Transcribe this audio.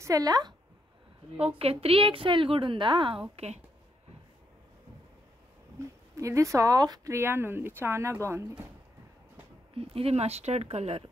XL? Okay, 3XL కూడా ఉందా? Okay, ఇది సాఫ్ట్ రియాన్ ఉంది, చాలా బాగుంది. ఇది మస్టర్డ్ కలర్.